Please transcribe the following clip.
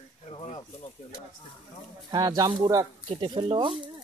হ্যাঁ, জাম্বুরা কেটে ফেললো।